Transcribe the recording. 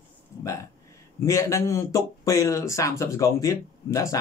បាទងាកនឹងទុកពេល30សេកុងទៀតណា។